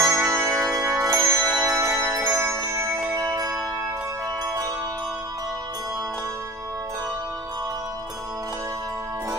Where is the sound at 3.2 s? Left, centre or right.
Right.